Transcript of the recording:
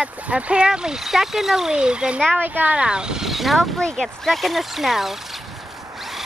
Apparently stuck in the leaves, and now it got out. And hopefully it gets stuck in the snow.